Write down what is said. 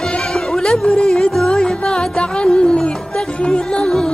ولا بريدة يبعد عني دخيل الله.